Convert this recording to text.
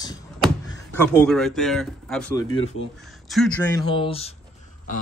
Cup holder right there, absolutely beautiful. Two drain holes.